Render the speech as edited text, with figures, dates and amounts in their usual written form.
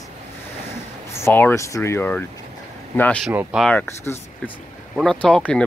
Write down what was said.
forestry or national parks, because we're not talking